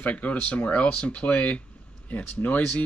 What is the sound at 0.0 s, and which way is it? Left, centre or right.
Speech, left.